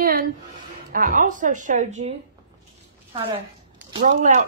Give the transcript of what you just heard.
Then I also showed you how to roll out